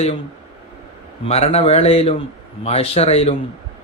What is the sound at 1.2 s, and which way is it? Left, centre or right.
Speech, left.